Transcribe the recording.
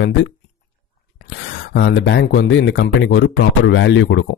வந்து அந்த பேங்க் வந்து இந்த கம்பெனிக்கு ஒரு ப்ராப்பர் வேல்யூ கொடுக்கும்.